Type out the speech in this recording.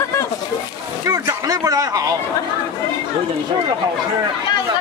就是长得不太好，就是好吃。